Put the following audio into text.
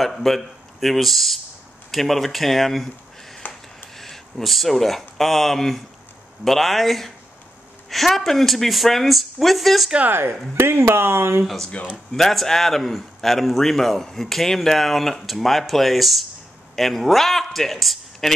But it was came out of a can. It was soda. But I happen to be friends with this guy, Bing Bong. How's it going? That's Adam Remo, who came down to my place and rocked it. And